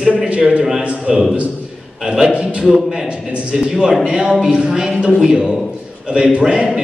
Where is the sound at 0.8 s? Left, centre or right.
Right.